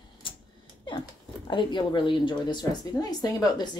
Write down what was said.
Yeah, I think you'll really enjoy this recipe. The nice thing about this